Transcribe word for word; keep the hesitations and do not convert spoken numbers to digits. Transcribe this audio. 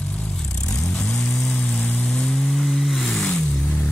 (no speech)